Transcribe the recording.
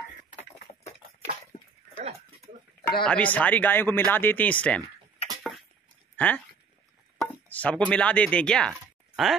अभी सारी गायों को मिला देते हैं इस टाइम, हैं? सबको मिला देते हैं क्या? हैं?